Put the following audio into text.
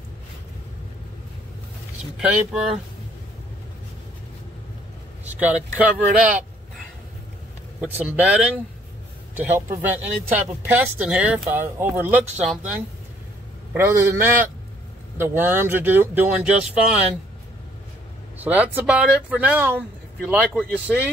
Some paper. Just got to cover it up with some bedding to help prevent any type of pest in here if I overlook something. But other than that, the worms are doing just fine. So that's about it for now. If you like what you see,